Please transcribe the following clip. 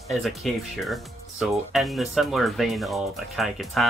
Is a cave shooter. So in the similar vein of Akai Katana.